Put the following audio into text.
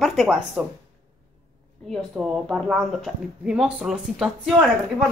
Parte questo, io sto parlando, cioè vi mostro la situazione perché poi